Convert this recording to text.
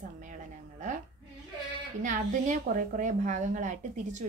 സമ്മേളനങ്ങൾ. പിന്നെ അതിനെ കുറേ കുറേ ഭാഗങ്ങളായിട്ട് തിരിച്ചു.